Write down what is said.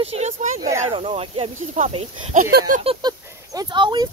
She just went, but I don't know. I mean, she's a puppy. Yeah. It's always.